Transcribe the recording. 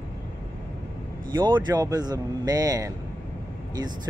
Your job as a man is to